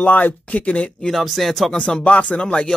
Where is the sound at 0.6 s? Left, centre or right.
Left.